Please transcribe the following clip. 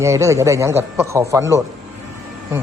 ใหญ่เด้อ อยากได้หยังก็มาเข้าฝันโลด